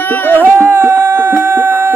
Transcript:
Oho.